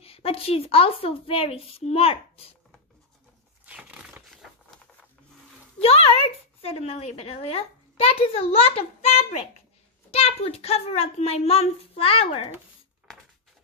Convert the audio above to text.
But she's also very smart. Yards, said Amelia Bedelia. That is a lot of fabric. That would cover up my mom's flowers.